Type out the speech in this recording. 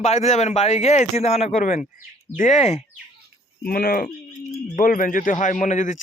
বাড়িতে যাবেন, বাড়ি গিয়ে চিন্তা ভাবনা করবেন, দিয়ে মনে বলবেন যদি হয়, মনে যদি।